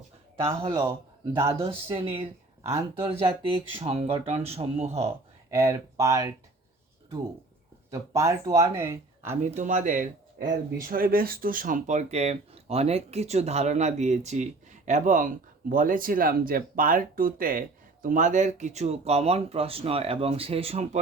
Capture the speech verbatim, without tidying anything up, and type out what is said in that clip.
তা হলো দ্বাদশ শ্রেণীর আন্তর্জাতিক সংগঠনসমূহ এর পার্ট টু। তো পার্ট ওয়ানে আমি তোমাদের এর বিষয়বস্তু সম্পর্কে অনেক কিছু ধারণা দিয়েছি এবং বলেছিলাম যে পার্ট টুতে তোমাদের কিছু কমন প্রশ্ন এবং সেই সম্পর্কে।